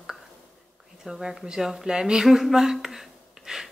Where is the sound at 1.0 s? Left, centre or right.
Centre.